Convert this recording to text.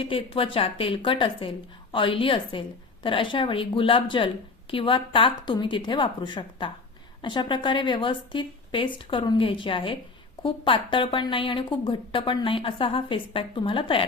ते त्वचा तेलकट असेल, ऑइली असेल तर अशा वेळी गुलाबजल किंवा ताक तुम्ही तिथे वापरू शकता. अशा प्रकारे व्यवस्थित पेस्ट करून घ्यायची आहे. खूप पातळ पण नाही आणि खूप घट्ट पण नाही असा हा फेस पॅक तुम्हाला तयार.